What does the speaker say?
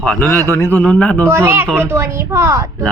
ขอนู่นตัวนี้ตัวนู้นนะตัว ตัวแรกคือตัวนี้พ่อ